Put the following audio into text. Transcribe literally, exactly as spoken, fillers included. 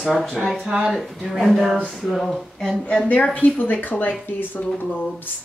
Subject. I taught it during the, And those little, and, and there are people that collect these little globes.